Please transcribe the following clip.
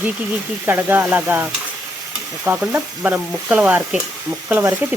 గీకి గీకి కడగా అలాగా కాకుండా మనం ముక్కల వరకే.